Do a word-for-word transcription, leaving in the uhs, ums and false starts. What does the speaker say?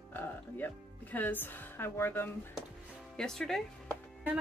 Uh, yep, because I wore them yesterday. And